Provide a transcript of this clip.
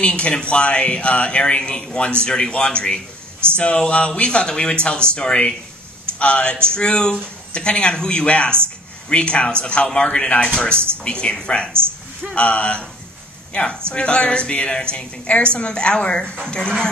Can imply airing one's dirty laundry. So we thought that we would tell the story, true, depending on who you ask, recounts of how Margaret and I first became friends. Yeah, so we thought that would be an entertaining thing. Air some of our dirty laundry.